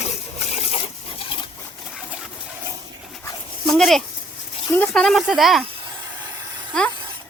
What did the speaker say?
ಬಂಗಾರಿ, ನಿಂಗೆ ಸ್ನಾನ ಮಾಡ್ಸೋದಾ? ಹಾಂ.